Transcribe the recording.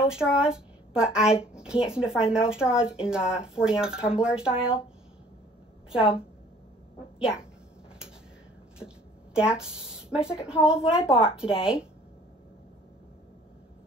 Straws, but I can't seem to find the metal straws in the 40-ounce tumbler style. So, yeah. That's my second haul of what I bought today.